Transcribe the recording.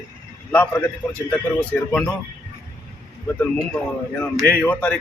ಎಲ್ಲ ಪ್ರಗತಿಪರ ಚಿಂತಕರಿಗೂ ಸೇರಿಕೊಂಡು ಇವತ್ತು ಏನು ಮೇ 7 ತಾರೀಕು.